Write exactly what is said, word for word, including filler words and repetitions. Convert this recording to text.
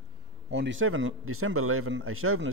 On December eleventh, a chauvinist.